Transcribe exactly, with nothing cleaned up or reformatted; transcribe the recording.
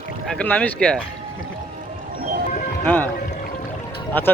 এখন নামিস কে? হ্যাঁ, আচ্ছা।